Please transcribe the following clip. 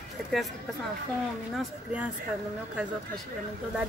A criança passa fome, nossa criança, no meu caso, eu praticamente toda.